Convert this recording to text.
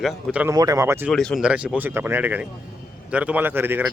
का मित्रांनो, मोठ्या मापाची जोडी सुंदर अशी पाहू शकता आपण या ठिकाणी. जर तुम्हाला खरेदी करायची.